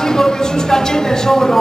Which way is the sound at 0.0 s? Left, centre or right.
Centre.